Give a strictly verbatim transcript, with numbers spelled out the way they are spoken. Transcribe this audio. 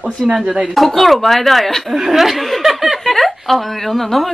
推しなんじゃないですか。心前田や。あ、いやな、名前。